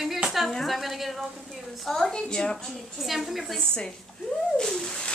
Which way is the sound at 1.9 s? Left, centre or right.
Centre.